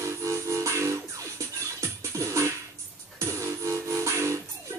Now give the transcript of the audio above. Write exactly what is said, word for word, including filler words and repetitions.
(no speech)